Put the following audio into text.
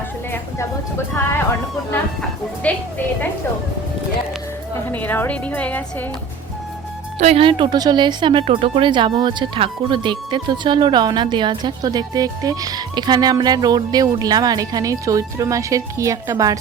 আসলে এখন যাবো হচ্ছে কোথায়? অন্নপূর্ণা ঠাকুর দেখতে, তাই তো? এখানে এরাও রেডি হয়ে গেছে। তো এখানে টোটো চলে এসেছে, আমরা টোটো করে যাব হচ্ছে ঠাকুর দেখতে। তো চলো রওনা দেওয়া যাক। তো দেখতে দেখতে এখানে আমরা রোড দিয়ে উঠলাম, আর এখানে চৈত্র মাসের কি একটা বার।